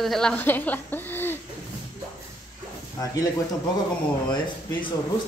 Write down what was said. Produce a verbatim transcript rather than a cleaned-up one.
De la abuela. Aquí le cuesta un poco como es piso rústico.